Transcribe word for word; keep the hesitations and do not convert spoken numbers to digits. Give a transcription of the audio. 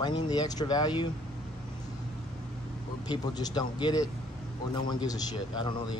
Explaining the extra value, or people just don't get it, or no one gives a shit. I don't know the